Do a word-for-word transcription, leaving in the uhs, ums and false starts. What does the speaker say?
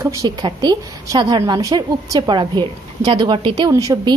শিক্ষার্থী, সাধারণ মানুষের উপচে পড়া ভিড়। জাদুঘরটিতে উনিশশো।